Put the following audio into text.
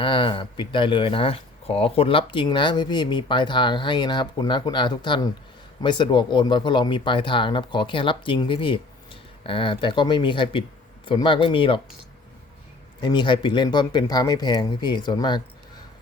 ปิดได้เลยนะ ขอคนรับจริงนะพี่ๆมีปลายทางให้นะครับ คุณนะคุณอาทุกท่านไม่สะดวกโอนไว้เพราะเรามีปลายทางนะครับ ขอแค่รับจริงพี่ๆแต่ก็ไม่มีใครปิดส่วนมากไม่มีหรอก ไม่มีใครปิดเล่นเพราะมันเป็นพระไม่แพงพี่ๆส่วนมาก